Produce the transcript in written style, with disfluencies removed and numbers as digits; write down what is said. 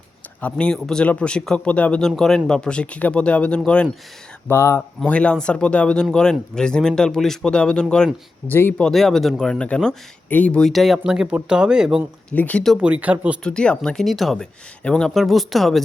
আপনি উপজেলা প্রশিক্ষক পদে আবেদন করেন বা প্রশিক্ষিকা পদে আবেদন করেন বা মহিলা আনসার পদে আবেদন করেন, রেজিমেন্টাল পুলিশ পদে আবেদন করেন, যেই পদে আবেদন করেন না কেন এই বইটাই আপনাকে পড়তে হবে এবং লিখিত পরীক্ষার প্রস্তুতি আপনাকে নিতে হবে এবং আপনার বুঝতে হবে।